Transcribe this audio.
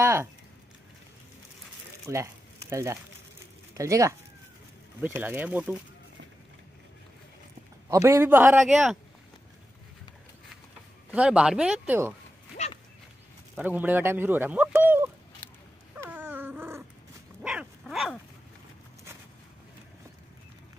ले चल जा, चल जाएगा। अबे चला गया मोटू, अबे ये भी बाहर आ गया। तो सारे बाहर भी आ जाते हो, तुम्हारा घूमने का टाइम शुरू हो रहा है मोटू।